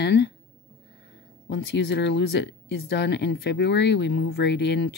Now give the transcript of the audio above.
Once Use It or Lose It is done in February, we move right into